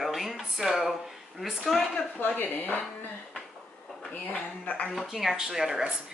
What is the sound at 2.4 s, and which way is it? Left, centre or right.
Speech, left.